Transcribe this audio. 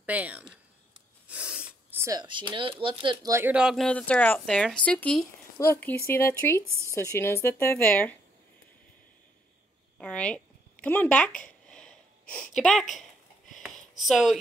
Bam. So she knows, let your dog know that they're out there. Sukey, look, you see that treats? So she knows that they're there. All right. Come on back. Get back. So